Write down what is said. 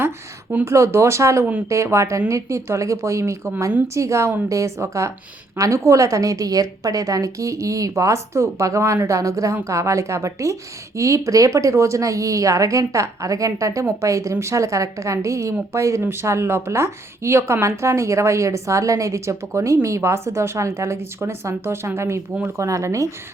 ఒంట్లో దోషాలు ఉంటే వాటన్నిటినీ తొలగిపోయి మీకు మంచిగా ఉండే ఒక అనుకూలత అనేది ఏర్పడేదానికి ఈ వాస్తు భగవానుడు అనుగ్రహం కావాలి. కాబట్టి ఈ రేపటి రోజున ఈ అరగంట అంటే 35 నిమిషాలు కరెక్ట్గా అండి. ఈ 35 నిమిషాల లోపల ఈ యొక్క మంత్రాన్ని 27 సార్లు అనేది చెప్పుకొని మీ వాస్తు దోషాలను తొలగించుకొని సంతోషంగా మీ భూములు కొనాలని.